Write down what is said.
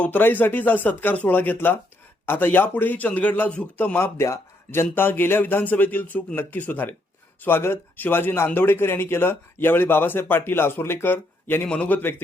उतराईसाठीच आज सत्कार सोहळा घेतला. आता यापुढेही चंदगडला झुकतं माप द्या, जनता गेल्या विधानसभेतील चूक नक्की सुधारेल. स्वागत शिवाजी नांदवडेकर यांनी केलं. यावेळी बाबासाहेब पाटील आसुर्लेकर यांनी मनोगत व्यक्त.